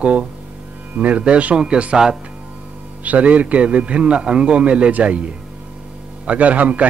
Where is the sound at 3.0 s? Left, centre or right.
Right.